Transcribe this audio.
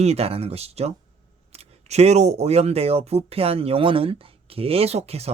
이다라는 것이죠. 죄로 오염되어 부패한 영혼은 계속해서